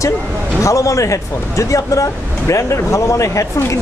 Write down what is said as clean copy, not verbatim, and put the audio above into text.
ভালো মানের হেডফোন। যদি আপনারা ব্র্যান্ডের ভালো মানের হেডফোন কিনতে